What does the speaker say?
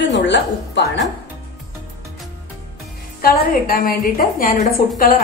നുള്ള ഉപ്പാണ്. കളർ കിട്ടാൻ വേണ്ടിയിട്ട് ഞാനിവിടെ ഫുഡ് കളർ.